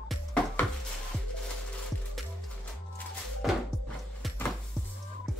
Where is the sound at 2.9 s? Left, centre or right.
Centre.